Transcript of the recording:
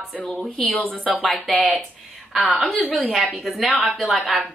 And little heels and stuff like that. I'm just really happy because now I feel like I've